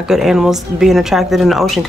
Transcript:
Good animals being attracted in the ocean.